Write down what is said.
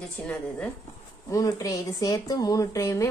சின்னது இது 3 ட்ரே, இது சேர்த்து 3 ட்ரேயுமே.